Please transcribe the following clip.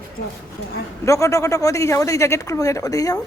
ঢোকো ঢোকো ঢোকো, ওদিকে যাও, ওদিকে যাও, গেট খুলবো, গেট, ওদিকে যাও।